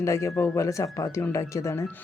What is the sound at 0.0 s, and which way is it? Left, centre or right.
Speech, left.